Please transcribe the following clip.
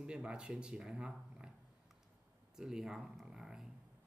顺便把它圈起来哈，来，这里哈，来。